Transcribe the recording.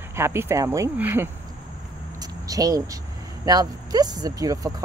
Happy family. Change. Now, this is a beautiful card.